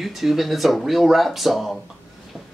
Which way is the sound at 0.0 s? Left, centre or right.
Centre.